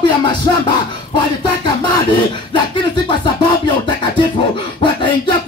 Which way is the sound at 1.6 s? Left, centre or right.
Centre.